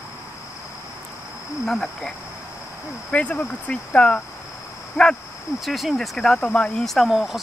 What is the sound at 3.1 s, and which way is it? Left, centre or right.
Speech, centre.